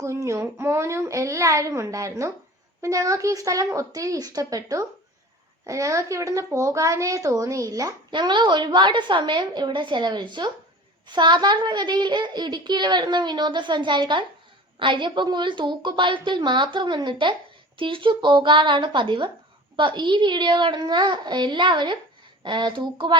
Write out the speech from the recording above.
കുഞ്ഞും മോനും എല്ലാവരും ഉണ്ടായിരുന്നു. അപ്പം ഞങ്ങൾക്ക് ഈ സ്ഥലം ഒത്തിരി ഇഷ്ടപ്പെട്ടു. ഞങ്ങൾക്ക് ഇവിടുന്ന് പോകാനേ തോന്നിയില്ല. ഞങ്ങൾ ഒരുപാട് സമയം ഇവിടെ ചെലവഴിച്ചു. സാധാരണഗതിയിൽ ഇടുക്കിയിൽ വരുന്ന വിനോദസഞ്ചാരികൾ അയ്യപ്പൻകോവിൽ തൂക്കുപാലത്തിൽ മാത്രം വന്നിട്ട് തിരിച്ചു പോകാറാണ് പതിവ്. അപ്പോൾ ഈ വീഡിയോ കാണുന്ന എല്ലാവരും തൂക്കുപാലം.